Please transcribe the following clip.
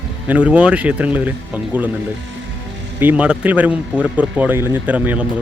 അങ്ങനെ ഒരുപാട് ക്ഷേത്രങ്ങൾ ഇതിൽ പങ്കുകൊള്ളുന്നുണ്ട്. ഈ മഠത്തിൽ വരുമ്പം പൂരപ്പുറപ്പാട്, ഇലഞ്ഞിത്തറ മേളം,